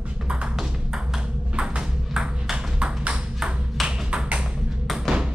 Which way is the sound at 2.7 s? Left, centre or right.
Right.